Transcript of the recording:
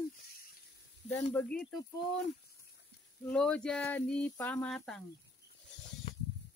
Dan begitu pun loja ni pamatang.